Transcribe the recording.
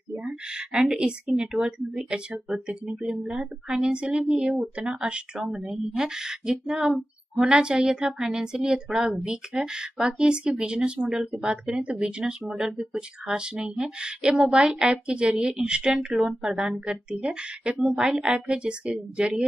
किया है एंड इसकी नेटवर्थ में भी अच्छा ग्रोथ देखने के लिए मिला है। तो फाइनेंशियली भी ये उतना स्ट्रॉन्ग नहीं है जितना होना चाहिए था, फाइनेंशियली ये थोड़ा वीक है। बाकी इसकी बिजनेस मॉडल की बात करें तो बिजनेस मॉडल भी कुछ खास नहीं है। ये मोबाइल ऐप के जरिए इंस्टेंट लोन प्रदान करती है। एक मोबाइल ऐप है जिसके जरिए।